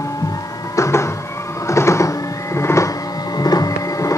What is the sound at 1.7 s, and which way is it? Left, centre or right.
Music, left.